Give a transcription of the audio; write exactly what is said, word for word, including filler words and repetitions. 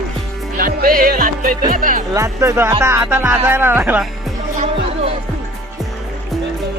लाजतोय तो आता, आता लाजायला लागला.